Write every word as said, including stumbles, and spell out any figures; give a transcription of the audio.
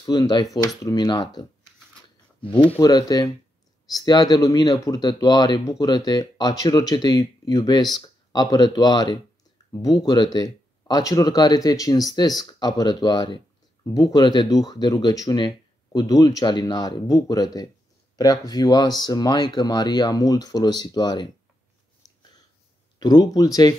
Sfânt ai fost luminată. Bucură-te, stea de lumină purtătoare, bucură-te, a celor ce te iubesc, apărătoare, bucură-te, a celor care te cinstesc, apărătoare, bucură-te, Duh de rugăciune cu dulce alinare, bucură-te, preacuvioasă Maică Maria mult folositoare. Trupul ți-ai